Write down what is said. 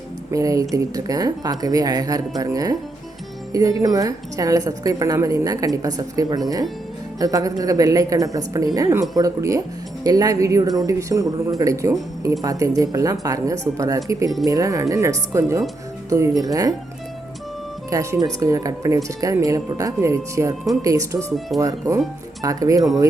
மேலே இழுத்து விட்டுருக்கேன். பார்க்கவே அழகாக இருக்குது பாருங்கள். இது வரைக்கும் நம்ம சேனலை சப்ஸ்கிரைப் பண்ணாமல் இருந்தீங்கன்னா கண்டிப்பாக சப்ஸ்கிரைப் பண்ணுங்கள். அது பக்கத்தில் இருக்க பெல் ஐக்கானை ப்ரெஸ் பண்ணிங்கன்னா நம்ம போடக்கூடிய எல்லா வீடியோட நோட்டிஃபிகேஷனும் உடனுக்குடன் கிடைக்கும். நீங்கள் பார்த்து என்ஜாய் பண்ணலாம். பாருங்கள், சூப்பராக இருக்குது. இப்போ இதுக்கு மேலே நான் நட்ஸ் கொஞ்சம் தூவி விடுறேன். கேஷ்யூ நட்ஸ் கொஞ்சம் நான் கட் பண்ணி வச்சுருக்கேன். அது மேலே போட்டால் கொஞ்சம் ரிச்சியாக இருக்கும், டேஸ்ட்டும் சூப்பராக இருக்கும். பார்க்கவே ரொம்பவே.